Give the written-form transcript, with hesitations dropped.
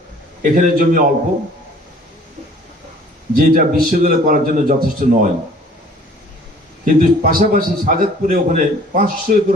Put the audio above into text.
এখানে জমি অল্প, যেটা বিশ্ববিদ্যালয় করার জন্য যথেষ্ট নয়, কিন্তু পাশাপাশি শাহজাদপুরে ওখানে 500 একর।